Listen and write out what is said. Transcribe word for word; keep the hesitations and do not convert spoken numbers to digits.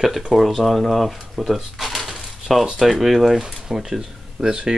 Cut the coils on and off with a solid state relay, which is this here.